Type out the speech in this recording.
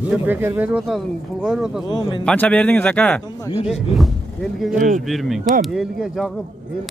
Сен бекер берип атасың, пулга берип атасың. Канча бердиңиз, ака? Элге 101 000. Элге жагып, эл.